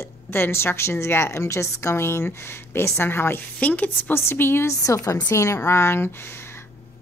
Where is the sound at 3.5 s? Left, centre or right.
Centre.